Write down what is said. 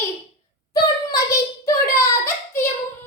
தொன்மையை தொட அகத்தியமும்.